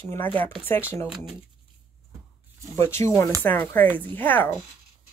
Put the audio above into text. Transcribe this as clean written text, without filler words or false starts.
Me and I got protection over me. But you want to sound crazy. How?